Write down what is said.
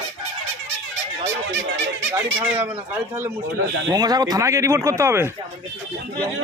গাড়ি ছাড়া যাবে না, গাড়ি ছাড়লে মুশকিল আছে। গঙ্গাসাগর থানায় গিয়ে রিপোর্ট করতে হবে।